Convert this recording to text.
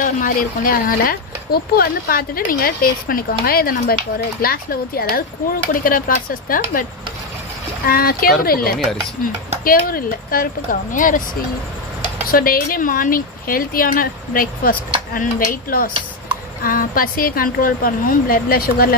ஒரு மாதிரி இருக்கும் இல்லையா, அதனால் உப்பு வந்து பார்த்துட்டு நீங்கள் டேஸ்ட் பண்ணிக்கோங்க. இதை நம்ம இப்போ ஒரு கிளாஸில் ஊற்றி, அதாவது கூழ் குடிக்கிற ப்ராசஸ் தான். பட் கேவுரு இல்லை, அரிசி. கேவுரு இல்லை, கருப்பு கவுனி அரிசி. So daily morning ஹெல்த்தியான breakfast and weight loss, பசியை கண்ட்ரோல் பண்ணும், பிளட்டில் சுகர்.